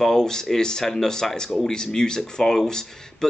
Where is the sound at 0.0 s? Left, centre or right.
Centre.